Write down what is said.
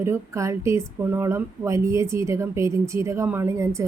ഒരു 1/4 ടീസ്പൂണോളം വലിയ ജീരകം, പെരുംജീരകമാണ് ഞാൻ.